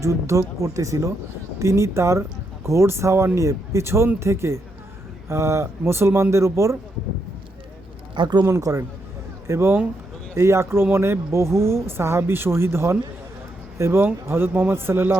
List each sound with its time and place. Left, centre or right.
0.0 s speech: right
8.1 s speech: right
8.4 s speech: right
9.5 s speech: right